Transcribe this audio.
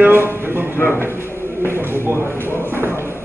몇 번 들어가세요? 5번.